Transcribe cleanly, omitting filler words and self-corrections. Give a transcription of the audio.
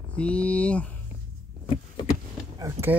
Y ok.